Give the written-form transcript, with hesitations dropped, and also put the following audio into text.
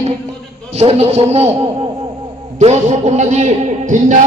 సొమ్ము దోసుకున్నది తిన్నా.